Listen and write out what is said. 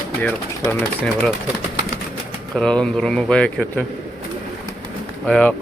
Diğer kuşların hepsini bıraktık. Kralın durumu baya kötü. Ayağı.